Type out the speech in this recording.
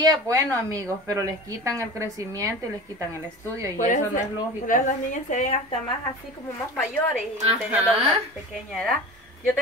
Es bueno, amigos, pero les quitan el crecimiento y les quitan el estudio y eso no es lógico. Por eso las niñas se ven hasta más así como más mayores y teniendo una pequeña edad. Yo